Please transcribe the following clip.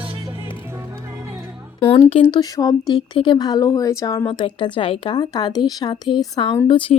মন কিন্তু সব দিক থেকে ভালো হয়ে যাওয়ার মতো একটা জায়গা। তাদের সাথে সাউন্ডও ছিল।